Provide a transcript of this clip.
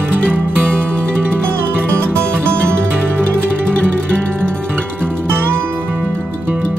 (no speech)